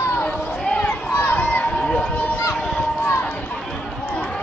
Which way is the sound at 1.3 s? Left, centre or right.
Left.